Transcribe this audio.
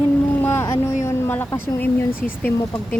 Mong maano yun, malakas yung immune system mo pag.